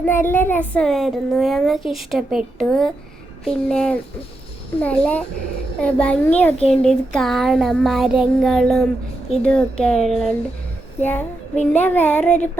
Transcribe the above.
നല്ല രസമായിരുന്നു, ഞങ്ങൾക്ക് ഇഷ്ടപ്പെട്ടു. പിന്നെ നല്ല ഭംഗിയൊക്കെ ഉണ്ട് ഇത് കാണാൻ, മരങ്ങളും ഇതുമൊക്കെ ഉള്ളതുകൊണ്ട്. ഞാൻ പിന്നെ വേറൊരു.